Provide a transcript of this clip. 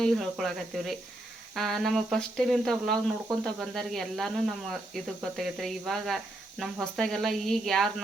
ಹೇಳ್ಕೊಳಕತ್ತೀವಿ ರೀ. ನಮ್ಮ ಫಸ್ಟಿನಿಂದ ವ್ಲಾಗ್ ನೋಡ್ಕೊತ ಬಂದವ್ರಿಗೆ ಎಲ್ಲನೂ ನಮ್ಮ ಇದು ಗೊತ್ತಾಗೈತೆ ರೀ. ಇವಾಗ ನಮ್ಮ ಹೊಸ್ದಾಗೆಲ್ಲ ಈಗ ಯಾರು.